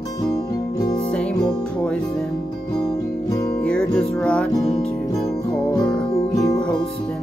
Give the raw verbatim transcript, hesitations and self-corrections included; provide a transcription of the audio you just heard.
Same old poison. You're just rotten to the core. Who you hosting?